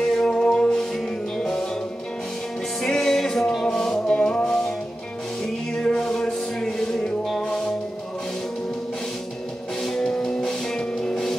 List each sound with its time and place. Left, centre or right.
0.0 s music: centre
2.8 s music: centre
9.8 s music: centre